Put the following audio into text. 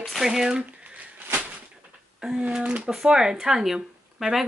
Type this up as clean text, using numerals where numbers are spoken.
For him. Before, I'm telling you, my bag.